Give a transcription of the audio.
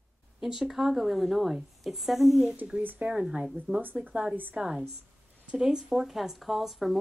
In Chicago, Illinois, it's 78 degrees Fahrenheit with mostly cloudy skies. Today's forecast calls for more.